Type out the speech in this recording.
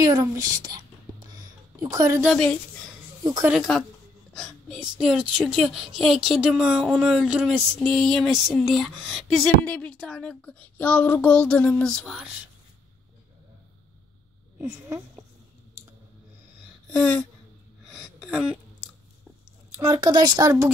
Diyorum işte. Yukarı kat besliyoruz. Çünkü kedim onu öldürmesin diye, yemesin diye. Bizim de bir tane yavru golden'ımız var. Arkadaşlar bu.